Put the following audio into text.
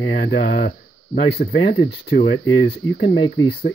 And nice advantage to it is you can make these.